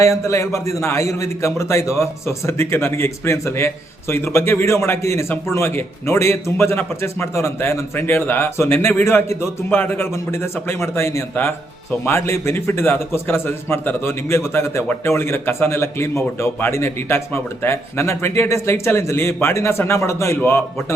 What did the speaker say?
ಅಂತೆಲ್ಲ ಹೇಳ್ಬಾರ್ದು ಇದನ್ನ, ಆಯುರ್ವೇದಿಕ್ ಅಮೃತ ಇದು. ಸೊ ಸದ್ಯಕ್ಕೆ ನನಗೆ ಎಕ್ಸ್ಪೀರಿಯನ್ಸ್ ಅಲ್ಲಿ, ಸೊ ಇದ್ರ ಬಗ್ಗೆ ವಿಡಿಯೋ ಮಾಡಾಕಿದೀನಿ ಸಂಪೂರ್ಣವಾಗಿ ನೋಡಿ. ತುಂಬಾ ಜನ ಪರ್ಚೇಸ್ ಮಾಡ್ತಾವ್ರಂತೆ, ನನ್ನ ಫ್ರೆಂಡ್ ಹೇಳ್ದ. ಸೊ ನಿನ್ನೆ ವಿಡಿಯೋ ಹಾಕಿದ್ದು, ತುಂಬಾ ಆರ್ಡರ್ಗಳು ಬಂದ್ಬಿಟ್ಟಿದೆ, ಸಪ್ಲೈ ಮಾಡ್ತಾ ಇದೀನಿ ಅಂತ. ಸೊ ಮಾಡ್ಲಿ, ಬೆನಿಫಿಟ್ ಇದೆ, ಅದಕ್ಕೋಸ್ಕರ ಸಜೆಸ್ಟ್ ಮಾಡ್ತಾ ಇರೋದು. ನಿಮ್ಗೆ ಗೊತ್ತಾಗುತ್ತೆ, ಹೊಟ್ಟೆ ಒಳಗಿರೋ ಕಸನೆಲ್ಲ ಕ್ಲೀನ್ ಮಾಡ್ಬಿಟ್ಟು ಬಾಡಿನೇ ಡಿಟಾಕ್ಸ್ ಮಾಡ್ಬಿಡುತ್ತೆ. ನನ್ನ 28 days light challenge ಅಲ್ಲಿ ಬಾಡಿನ ಸಣ್ಣ ಮಾಡೋದ್ನೋ ಇಲ್ವೋ, ಒಟ್ಟು.